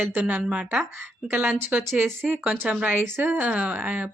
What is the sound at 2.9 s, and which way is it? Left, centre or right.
Speech, right.